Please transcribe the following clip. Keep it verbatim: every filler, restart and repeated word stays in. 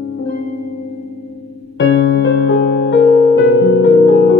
(no speech)